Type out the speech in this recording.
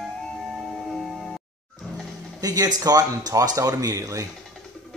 He gets caught and tossed out immediately.